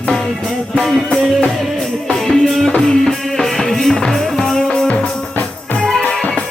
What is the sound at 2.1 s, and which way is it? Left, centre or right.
Music, centre.